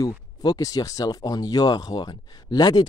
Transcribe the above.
You focus yourself on your horn. Let it